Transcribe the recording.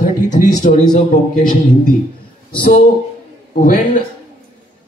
33 stories of Byomkesh in Hindi. So when